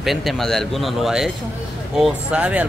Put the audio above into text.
Repente más de alguno lo ha hecho o sabe.